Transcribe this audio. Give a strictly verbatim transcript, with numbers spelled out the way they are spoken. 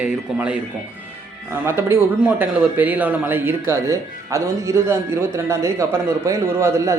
இருக்கும், மழை இருக்கும். மற்றபடி உள் மாவட்டங்களில் ஒரு பெரிய லெவலில் மழை இருக்காது. அது வந்து இருபதாம் இருபத்தி ரெண்டாம் தேதிக்கு அப்புறம் அந்த ஒரு புயல் உருவாதில்ல.